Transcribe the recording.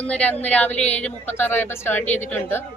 ഇന്ന് രാവിലെ 7:36 ആയപ്പോൾ സ്റ്റാർട്ട് ചെയ്തിട്ടുണ്ട്.